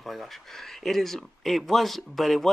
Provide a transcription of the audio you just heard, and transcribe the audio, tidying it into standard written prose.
Oh my gosh. It was